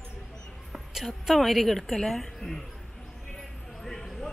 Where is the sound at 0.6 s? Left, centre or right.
Centre.